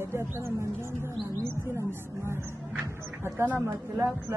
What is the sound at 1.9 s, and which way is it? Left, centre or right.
Speech, right.